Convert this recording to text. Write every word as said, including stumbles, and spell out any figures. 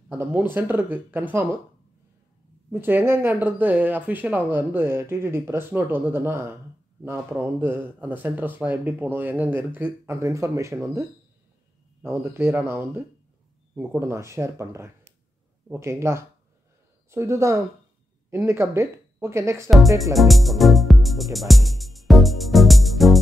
அந்த மூணு சென்டர் இருக்குது கன்ஃபார்மு. மிச்சம் எங்கெங்கன்றது அஃபிஷியல் அவங்க வந்து TTD press note வந்ததுன்னா நான் அப்புறம் வந்து அந்த சென்டர்ஸ்லாம் எப்படி போகணும், எங்கெங்கே இருக்குது அந்த இன்ஃபர்மேஷன் வந்து நான் வந்து கிளியராக நான் வந்து உங்கள் கூட நான் ஷேர் பண்ணுறேன். ஓகேங்களா? ஸோ இதுதான் இன்றைக்கி update. Okay, next அப்டேட்டில் மீட் பண்ணுவோம். Okay, bye.